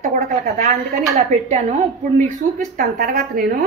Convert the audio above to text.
కొడకలు కదా, అందుకని ఇలా పెట్టాను. ఇప్పుడు మీకు చూపిస్తాను తర్వాత నేను.